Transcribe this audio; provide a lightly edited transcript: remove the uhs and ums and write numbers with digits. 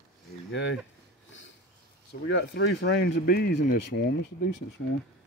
There you go. So we got 3 frames of bees in this swarm. It's a decent swarm.